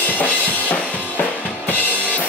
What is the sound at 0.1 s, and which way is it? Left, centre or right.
Drum kit, left.